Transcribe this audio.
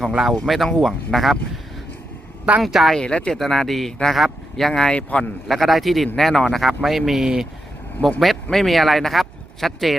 ของเราไม่ต้องห่วงนะครับ ตั้งใจและเจตนาดีนะครับ ยังไงผ่อนและก็ได้ที่ดินแน่นอนนะครับ ไม่มี หมกเม็ดไม่มีอะไรนะครับ ชัดเจน